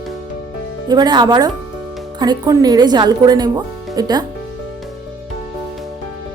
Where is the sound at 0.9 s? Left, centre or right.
Centre.